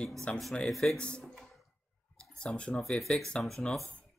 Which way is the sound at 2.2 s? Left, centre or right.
Centre.